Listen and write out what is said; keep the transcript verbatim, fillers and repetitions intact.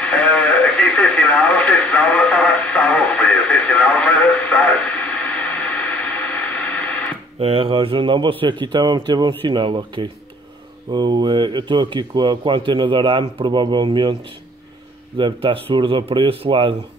Uh, aqui sem sinal, sem sinal, mas estava a testar, meu companheiro, sem sinal, mas a testar. É, Roger, não, você aqui estava a meter bom sinal, ok. Eu estou aqui com a, com a antena da arame, provavelmente deve estar surda para esse lado.